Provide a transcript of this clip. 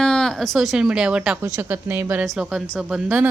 Social मीडियावर टाकू शकत नाही, बऱ्याच लोकांचं बंधन.